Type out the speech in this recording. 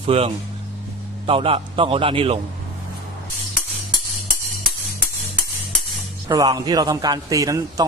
เฟือง ต้องเอาด้านนี้ลง ระหว่างที่เราทำการตีนั้นต้อง